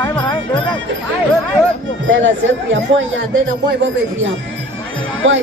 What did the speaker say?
แต่ละเสือเปรียบมวยยานแต่ละมวยบ่ไปเปรียบ มวย